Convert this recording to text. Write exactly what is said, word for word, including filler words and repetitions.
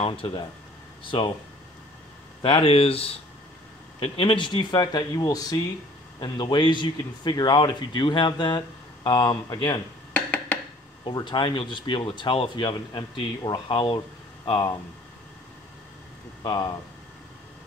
To that. So that is an image defect that you will see, and the ways you can figure out if you do have that. Um, again, over time you'll just be able to tell if you have an empty or a hollow um, uh,